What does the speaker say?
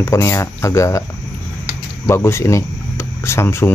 Handphonenya agak bagus ini, Samsung.